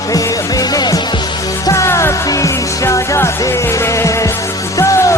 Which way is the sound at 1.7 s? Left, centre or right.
Left.